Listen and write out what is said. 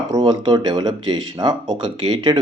అప్రూవల్తో develop చేసిన ఒక gated.